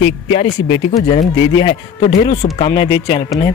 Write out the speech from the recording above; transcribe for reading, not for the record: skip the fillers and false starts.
एक प्यारी सी बेटी को जन्म दे दिया है। तो ढेरों शुभकामनाएं दे चैनल पर नहीं।